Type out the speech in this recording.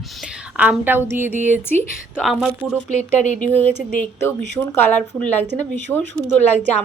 আমটাও দিয়ে দিয়েছি। তো আমার পুরো প্লেটটা রেডি হয়ে গেছে। দেখতেও ভীষণ কালারফুল লাগছে না, ভীষণ সুন্দর লাগছে।